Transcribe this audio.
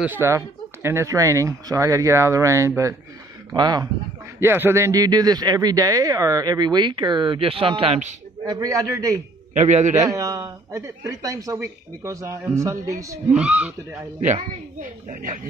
This stuff, and it's raining, so I got to get out of the rain, but wow. Yeah, so then do you do this every day or every week or just sometimes? Every other day. Every other day? Yeah, I think 3 times a week because on Sundays we go to the island. Yeah.